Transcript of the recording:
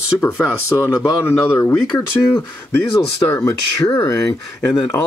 Super fast. So in about another week or two, these will start maturing, and then all